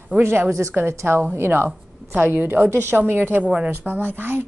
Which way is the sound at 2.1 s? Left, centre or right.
Right.